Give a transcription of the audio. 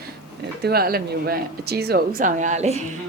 သူကအဲ့လိုမျိုးပဲအကြီးဆိုဦးဆောင်ရလေ။